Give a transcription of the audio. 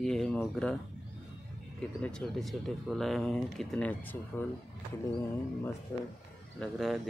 ये है मोगरा, कितने छोटे छोटे फूल आए हुए हैं, कितने अच्छे फूल खिले हुए हैं, मस्त लग रहा है।